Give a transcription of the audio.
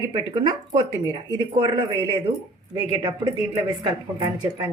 పెట్టుకున్న కొత్తిమీర, ఇది కూరలో వేయలేదు, వేగేటప్పుడు దీంట్లో వేసి కలుపుకుంటానని చెప్పాను.